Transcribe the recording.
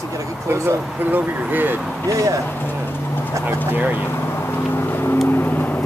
To get a good close-up. Put it over your head. Yeah. How dare you?